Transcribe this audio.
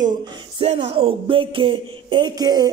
O say na Ogbeke, aka.